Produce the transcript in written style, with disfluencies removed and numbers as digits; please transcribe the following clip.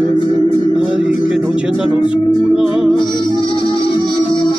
Ay, qué noche tan oscura.